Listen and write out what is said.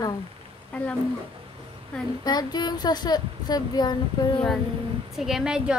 Alam mo. Ano? Medyo yung sa Cebuano pero Yun. Sige, medyo.